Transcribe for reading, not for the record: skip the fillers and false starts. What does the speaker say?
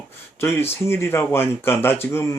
저기 생일이라고 하니까 나 지금.